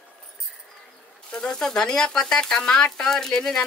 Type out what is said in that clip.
तो दोस्तों धनिया पत्ता टमाटर लेने जाना।